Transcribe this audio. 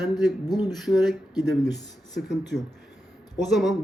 Sen direkt bunu düşünerek gidebilirsin. Sıkıntı yok. O zaman.